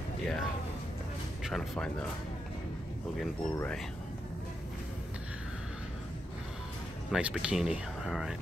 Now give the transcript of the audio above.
Yeah, I'm trying to find the Logan Blu-ray. Nice bikini. All right.